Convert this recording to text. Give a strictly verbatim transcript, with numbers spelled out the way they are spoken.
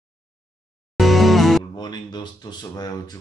Good morning दोस्तों, सुबह हो चुकी।